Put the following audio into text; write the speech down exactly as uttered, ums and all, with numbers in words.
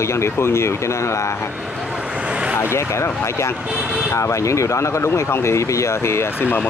Người dân địa phương nhiều cho nên là à, giá cả rất là phải chăng. À, và những điều đó nó có đúng hay không thì bây giờ thì xin mời mọi